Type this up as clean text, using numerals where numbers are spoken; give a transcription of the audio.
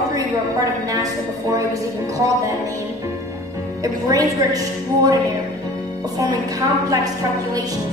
Three were a part of NASA before it was even called that name. Their brains were extraordinary, performing complex calculations.